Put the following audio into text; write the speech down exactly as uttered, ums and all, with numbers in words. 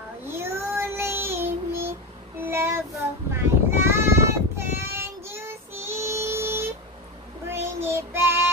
You leave me, love of my life, can you see? Bring it back.